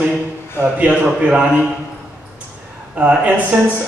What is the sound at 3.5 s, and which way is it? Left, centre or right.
Speech, right.